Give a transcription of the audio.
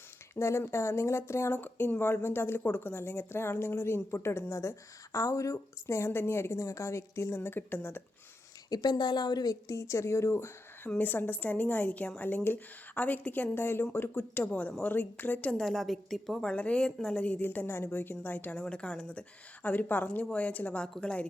എന്തായാലും നിങ്ങൾ എത്രയാണോ ഇൻവോൾവ്മെൻറ്റ് അതിൽ കൊടുക്കുന്നത്, അല്ലെങ്കിൽ എത്രയാണോ നിങ്ങളൊരു ഇൻപുട്ട് ഇടുന്നത്, ആ ഒരു സ്നേഹം തന്നെയായിരിക്കും നിങ്ങൾക്ക് ആ വ്യക്തിയിൽ നിന്ന് കിട്ടുന്നത്. ഇപ്പം എന്തായാലും ആ ഒരു വ്യക്തി ചെറിയൊരു മിസ്അണ്ടർസ്റ്റാൻഡിങ് ആയിരിക്കാം, അല്ലെങ്കിൽ ആ വ്യക്തിക്ക് എന്തായാലും ഒരു കുറ്റബോധം, ഒരു റിഗ്രറ്റ് എന്തായാലും ആ വ്യക്തി ഇപ്പോൾ വളരെ നല്ല രീതിയിൽ തന്നെ അനുഭവിക്കുന്നതായിട്ടാണ് ഇവിടെ കാണുന്നത്. അവർ പറഞ്ഞു പോയ ചില വാക്കുകളായിരിക്കാം.